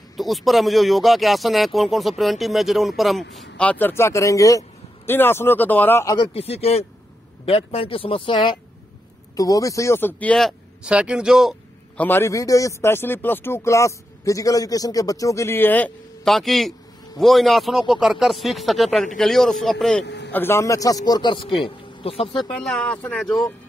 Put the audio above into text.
तो उस पर हम जो योगा के आसन है, कौन कौन से प्रिवेंटिव मेजर है, उन पर हम आज चर्चा करेंगे। इन आसनों के द्वारा अगर किसी के बैक पेन की समस्या है तो वो भी सही हो सकती है। सेकंड, जो हमारी वीडियो ये specially +2 class physical education के बच्चों के लिए है, ताकि वो इन आसनों को कर कर सीख सके प्रैक्टिकली और अपने एग्जाम में अच्छा स्कोर कर सके। तो सबसे पहला आसन है जो